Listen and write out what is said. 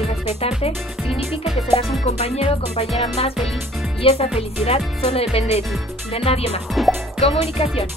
Y respetarte significa que serás un compañero o compañera más feliz, y esa felicidad solo depende de ti, de nadie más. Comunicación.